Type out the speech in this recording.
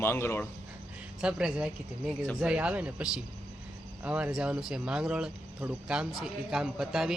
Mangrol. Surprise રાખી હતી. મેં કીધું જઈ આવે ને પછી. અમારે જવાનું છે માંગરોળ, થોડુંક કામ છે, એ કામ પતાવી.